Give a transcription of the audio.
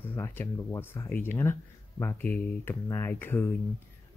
សាស្ត្រចិន ប្រវត្តិសាស្ត្រអីចឹងណា បាទ គេកំណាយឃើញ។